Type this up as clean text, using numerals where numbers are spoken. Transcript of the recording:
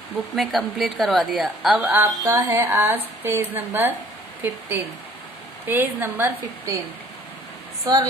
Book में complete करवा दिया। अब आपका है आज page number 15, page number 15 स्वर।